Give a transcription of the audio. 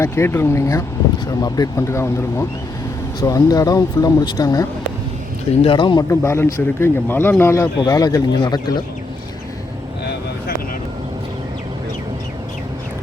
கேட்டிருந்தீங்க. ஸோ நம்ம அப்டேட் பண்ணுறதுக்காக வந்திருக்கோம். ஸோ அந்த இடம் ஃபுல்லாக முடிச்சிட்டாங்க. ஸோ இந்த இடம் மட்டும் பேலன்ஸ் இருக்குது. இங்கே மழைனால இப்போ வேலைகள் இங்கே நடக்கலை.